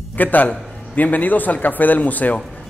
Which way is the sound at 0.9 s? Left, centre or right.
Left.